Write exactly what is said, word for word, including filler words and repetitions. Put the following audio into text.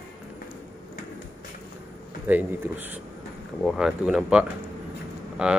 Dan ini terus ke bawah tu nampak.